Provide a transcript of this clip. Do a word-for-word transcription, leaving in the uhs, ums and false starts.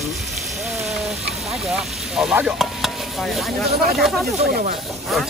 呃，辣椒。哦，辣椒。放点辣椒，辣椒自己种的吗？啊。